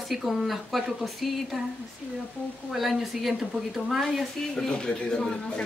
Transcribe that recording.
Así con unas cuatro cositas, así de a poco, al año siguiente un poquito más y así. Perdón que le estoy dando la espalda.